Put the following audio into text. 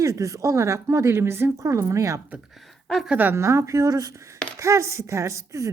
Bir düz olarak modelimizin kurulumunu yaptık. Arkadan ne yapıyoruz? Tersi ters, düzü.